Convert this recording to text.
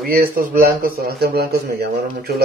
Vi estos blancos, tonalidades blancos, me llamaron mucho la